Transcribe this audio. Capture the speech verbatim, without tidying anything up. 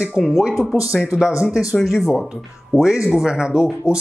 Com oito por cento das intenções de voto. O ex-governador, ou